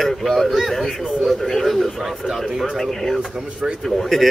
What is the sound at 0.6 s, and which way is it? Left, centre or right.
Speech, centre.